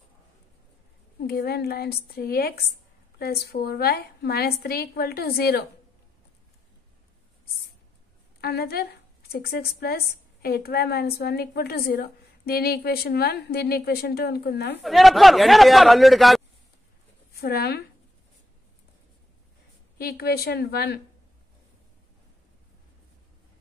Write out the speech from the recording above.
Given lines 3x plus 4y minus 3 equal to 0. Another 6x plus 8y minus 1 equal to 0. దీని equation 1, దీన్ని equation 2 అనుకుందాం. NTR అల్లుడు కాదు. From equation 1.